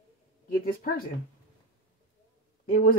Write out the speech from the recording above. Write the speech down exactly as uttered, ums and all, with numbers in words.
get this person. It was